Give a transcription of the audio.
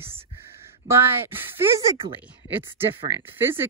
But physically, it's different.